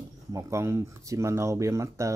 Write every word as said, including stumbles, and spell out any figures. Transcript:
Một con Shimano Beastmaster.